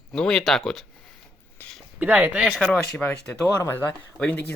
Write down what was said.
Ну і так от. Педалі теж хороші, бачите, тормоз, да? Але він такий.